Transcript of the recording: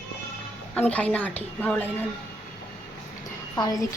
আমি খাই না আঠি, ভালো লাগে না। আর এদিকে।